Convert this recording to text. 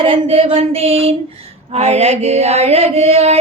பறந்து வந்தேன். அழகு அழகு.